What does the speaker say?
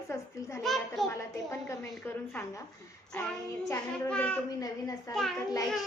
असतील झालेल्या तर मला ते पण कमेंट करून सांगा. आणि चॅनलवर जर तुम्ही नवीन असाल तर लाईक.